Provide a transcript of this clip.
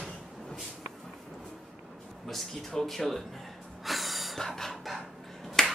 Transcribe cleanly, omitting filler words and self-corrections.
Mosquito killing.